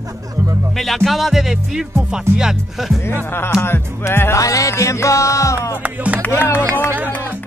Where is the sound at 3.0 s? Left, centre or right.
Left.